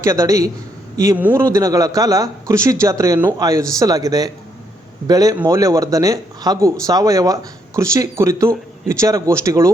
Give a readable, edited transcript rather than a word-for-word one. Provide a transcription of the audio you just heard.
ವಾಕ್ಯದಡಿ ಈ 3 ದಿನಗಳ ಕಾಲ ಕೃಷಿ ಜಾತ್ರೆಯನ್ನು ಆಯೋಜಿಸಲಾಗಿದೆ. ಬೆಳೆ ಮೌಲ್ಯವರ್ಧನೆ ಹಾಗೂ ಸಾವಯವ ಕೃಷಿ ಕುರಿತು ವಿಚಾರಗೋಷ್ಠಿಗಳು.